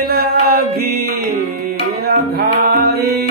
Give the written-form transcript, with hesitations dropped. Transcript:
अघी अघाई।